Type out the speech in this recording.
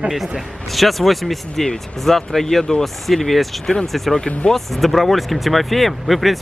Месте. Сейчас 89. Завтра еду с Silvia S14 Rocket Boss с Добровольским Тимофеем. Мы, в принципе,